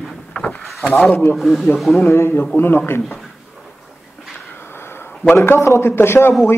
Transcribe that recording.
العرب يكونون إيه؟ يكونون قلة. ولكثرة التشابه.